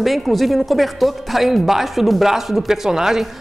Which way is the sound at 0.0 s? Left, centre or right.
Centre.